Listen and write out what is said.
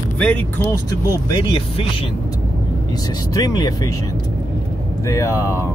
Very comfortable, very efficient. It's extremely efficient. The